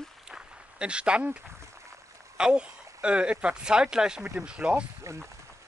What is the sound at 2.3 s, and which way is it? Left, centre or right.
Speech, centre.